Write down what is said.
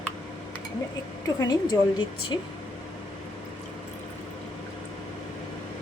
আমি একটুখানি জল দিচ্ছি।